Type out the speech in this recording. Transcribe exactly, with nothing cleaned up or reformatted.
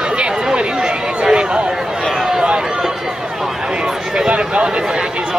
He can't do anything. He's already home. Yeah. But, I mean, you can let him know that he's